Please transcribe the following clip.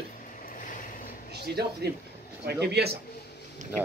جديدة وقديمة ولكن بياسه.